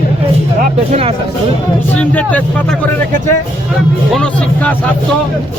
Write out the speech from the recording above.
মুসলিমদের তেজপাতা করে রেখেছে। কোনো শিক্ষা, স্বাস্থ্য।